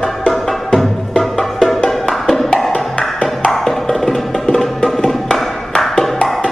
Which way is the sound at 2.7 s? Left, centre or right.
Left.